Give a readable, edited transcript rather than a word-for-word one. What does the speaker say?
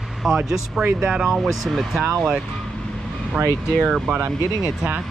Just sprayed that on with some metallic right there, but I'm getting attacked.